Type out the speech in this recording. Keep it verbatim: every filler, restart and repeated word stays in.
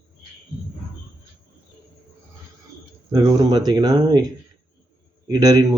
அதுக்கப்புறம் பார்த்தீங்கன்னா இடரின்.